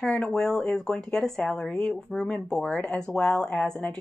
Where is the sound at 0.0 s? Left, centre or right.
Centre.